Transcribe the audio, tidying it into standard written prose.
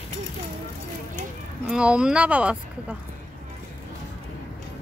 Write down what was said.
응, 없나봐, 마스크가.